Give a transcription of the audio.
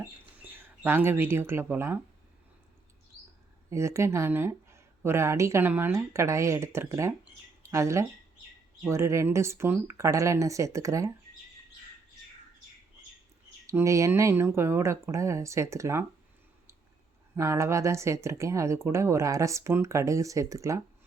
வாங்க வீடியோக்குள்ளே போகலாம். இதுக்கு நான் ஒரு அடிகனமான கடாயை எடுத்துருக்கிறேன். அதில் ஒரு 2 ஸ்பூன் கடலை எண்ணெய் சேர்த்துக்கிறேன். இங்கே எண்ணெய் இன்னும் கூட கூட சேர்த்துக்கலாம். நான் அளவாக தான் சேர்த்துருக்கேன். அது கூட ஒரு அரை ஸ்பூன் கடுகு சேர்த்துக்கலாம்.